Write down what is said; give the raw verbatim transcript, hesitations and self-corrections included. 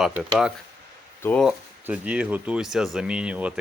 Так, то тоді готуйся замінювати.